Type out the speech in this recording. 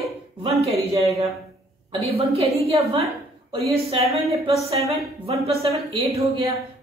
1 carry जाएगा। अब ये 1 कैरी गया 1 और ये 7 है प्लस 7, 1 प्लस 7 8 हो गया।